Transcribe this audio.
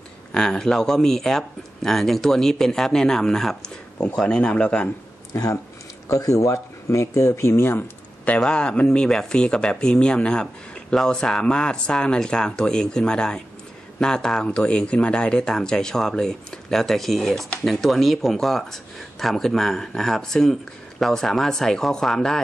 เราก็มีแอปอย่างตัวนี้เป็นแอปแนะนำนะครับ ผมขอแนะนำแล้วกันนะครับ ก็คือ Watchmaker Premium แต่ว่ามันมีแบบฟรีกับแบบพรีเมียมนะครับ เราสามารถสร้างนาฬิกาของตัวเองขึ้นมาได้ หน้าตาของตัวเองขึ้นมาได้ได้ตามใจชอบเลย แล้วแต่ create อย่างตัวนี้ผมก็ทำขึ้นมานะครับ ซึ่งเราสามารถใส่ข้อความได้